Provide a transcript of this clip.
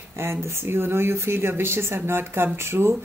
And you feel your wishes have not come true.